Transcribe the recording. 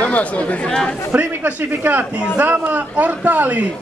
Primi classificati, Zama Ortali.